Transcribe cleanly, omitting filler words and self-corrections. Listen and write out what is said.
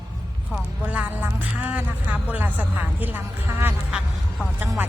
ของโบราณล้ำค่านะคะ โบราณสถานที่ล้ำค่านะคะ ของจังหวัด